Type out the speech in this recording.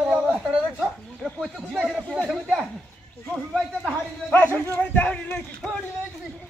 অবস্থাটা দেখছো? এটা কইতে খুঁজে, সেটা খুঁজে, শ্বশুর বাড়িতে হারিয়ে। হ্যাঁ, শ্বশুর বাড়িতে হারিয়ে। হারিয়ে।